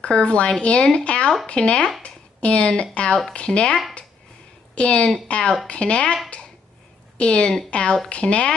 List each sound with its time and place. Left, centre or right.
0.0 s a woman's voice: left
2.0 s a sound: left
2.7 s speech: left
7.2 s speech: left